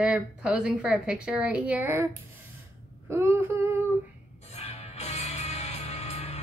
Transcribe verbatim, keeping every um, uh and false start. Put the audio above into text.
They're posing for a picture right here. Ooh.